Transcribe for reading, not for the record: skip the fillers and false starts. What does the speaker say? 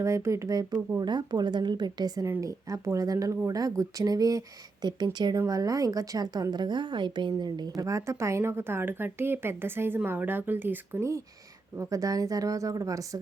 అటువైపు ఇటువైపు కూడా పూలదండలు పెట్టేశానండి. ఆ పూలదండలు కూడా గుచ్చినవి తెప్పించేయడం వల్ల ఇంకా చాలా తొందరగా అయిపోయిందండి. తర్వాత పైన ఒక తాడు కట్టి పెద్ద సైజు మామిడాకులు తీసుకుని ఒకదాని తర్వాత ఒకటి వరుసగా.